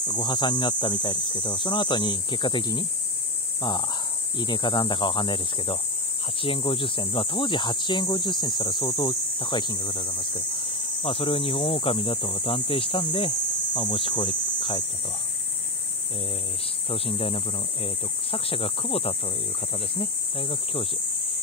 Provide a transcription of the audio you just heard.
ご破算になったみたいですけど、その後に結果的に、まあ、いいねかなんだかわかんないですけど、8円50銭。まあ当時8円50銭って言ったら相当高い金額だと思いますけど、まあそれを日本狼だと断定したんで、まあ持ち帰ったと。等身大の部の、作者が久保田という方ですね。大学教授。